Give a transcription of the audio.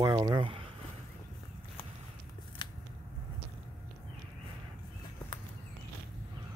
While now.